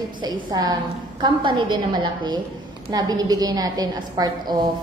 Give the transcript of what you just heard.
Sa isang company din na malaki na binibigay natin as part of